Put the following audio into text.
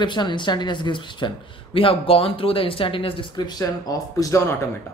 Instantaneous description. We have gone through the instantaneous description of pushdown automata.